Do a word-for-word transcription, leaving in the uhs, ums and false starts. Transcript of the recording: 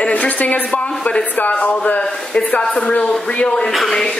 And interesting as Bonk, but it's got all the, it's got some real, real information.